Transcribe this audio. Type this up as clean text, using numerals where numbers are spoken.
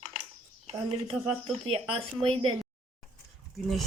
Ben de bir tafattutuyu açmayı denedim. Güneş.